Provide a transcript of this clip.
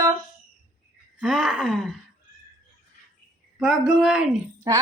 હા, ભગવાન.